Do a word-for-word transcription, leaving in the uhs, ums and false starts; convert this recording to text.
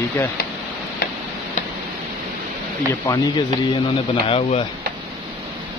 ठीक है, ये पानी के ज़रिए इन्होंने बनाया हुआ है।